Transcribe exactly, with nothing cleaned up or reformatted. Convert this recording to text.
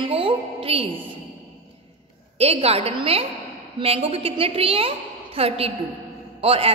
Mango trees. एक garden में mango के कितने ट्री हैं? Thirty two. और।